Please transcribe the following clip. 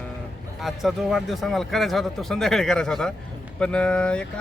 आजचा जो वाढदिवस आम्हाला करायचा होता तो संध्याकाळी करायचा होता, पण एक.